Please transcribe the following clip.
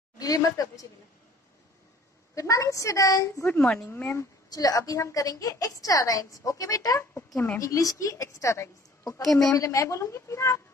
Delay मत कर, पूछेंगे। Good morning students. Good morning ma'am. चलो अभी हम करेंगे extra rhymes. Okay बेटा? Okay ma'am. English की extra rhymes. Okay ma'am. पहले मैं बोलूंगी फिर आप।